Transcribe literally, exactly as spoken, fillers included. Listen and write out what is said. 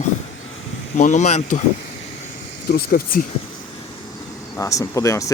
Монументу в Трускавці. Зараз ми подивимося.